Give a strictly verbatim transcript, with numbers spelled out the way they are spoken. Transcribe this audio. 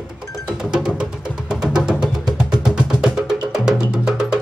(no speech)